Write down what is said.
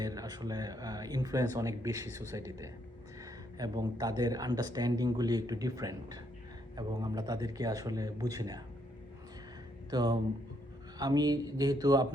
আসলে ইনফ্লুয়েন্স অনেক বেশি সোসাইটিতে এবং তাদের আন্ডারস্ট্যান্ডিংগুলি একটু ডিফারেন্ট এবং আমরা তাদেরকে আসলে বুঝি না। তো আমি যেহেতু।